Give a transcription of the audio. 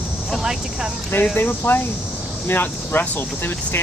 They like to come through. They would play. I mean, not wrestle, but they would stand.